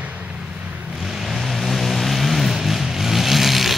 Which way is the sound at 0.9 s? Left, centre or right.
Centre.